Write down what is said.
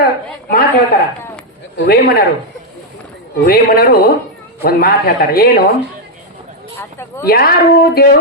ಮಾತು ಹೇಳ್ತಾರ ವೇಮನರು. ವೇಮನರು ಒಂದ್ ಮಾತು ಹೇಳ್ತಾರೆ, ಏನು? ಯಾರು ದೇವ್ರ.